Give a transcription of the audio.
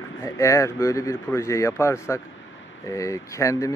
Eğer böyle bir proje yaparsak kendimiz.